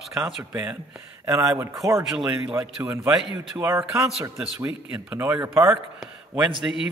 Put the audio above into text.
Concert Band, and I would cordially like to invite you to our concert this week in Pennoyer Park, Wednesday